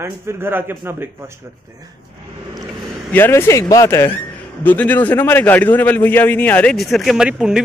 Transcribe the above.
And फिर घर आके अपना ब्रेकफास्ट करते हैं। यार वैसे एक बात है, 2-3 दिनों से ना हमारे गाड़ी धोने वाले भैया भी नहीं आ रहे, जिस करके हमारी पुंडी।